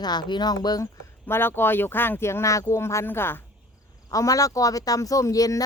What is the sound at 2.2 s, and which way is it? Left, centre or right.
Speech, left.